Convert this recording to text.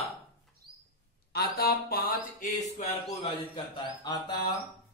आता 5a square को विभाजित करता है, आता।